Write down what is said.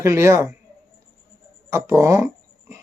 இல்லையா? அப்போ.